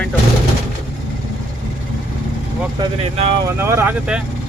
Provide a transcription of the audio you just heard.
ಹೋಗ್ತಾ ಇದ್ದೀನಿ, ಇನ್ನೂ 1 ಅವರ್ ಆಗುತ್ತೆ.